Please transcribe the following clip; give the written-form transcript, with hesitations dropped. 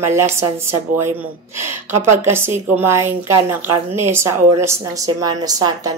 Kamalasan sa buhay mo. Kapag kasi kumain ka ng karne sa oras ng Semana Santa.